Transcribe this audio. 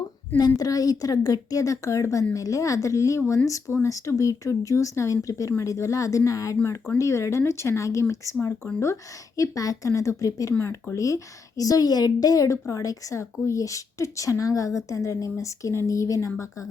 ನಂತರ ಈ ಥರ ಗಟ್ಟಿಯಾದ ಕರ್ಡ್ ಬಂದಮೇಲೆ ಅದರಲ್ಲಿ 1 ಸ್ಪೂನಷ್ಟು ಬೀಟ್ರೂಟ್ ಜ್ಯೂಸ್ ನಾವೇನು ಪ್ರಿಪೇರ್ ಮಾಡಿದ್ವಲ್ಲ, ಅದನ್ನು ಆ್ಯಡ್ ಮಾಡಿಕೊಂಡು ಇವೆರಡನ್ನು ಚೆನ್ನಾಗಿ ಮಿಕ್ಸ್ ಮಾಡಿಕೊಂಡು ಈ ಪ್ಯಾಕ್ ಅನ್ನೋದು ಪ್ರಿಪೇರ್ ಮಾಡ್ಕೊಳ್ಳಿ. ಸೊ ಎರಡೇ ಎರಡು ಪ್ರಾಡಕ್ಟ್ ಸಾಕು, ಎಷ್ಟು ಚೆನ್ನಾಗಾಗುತ್ತೆ ಅಂದರೆ ನಿಮ್ಮ ಸ್ಕಿನ್ ನೀವೇ ನಂಬೋಕ್ಕಾಗಲ್ಲ.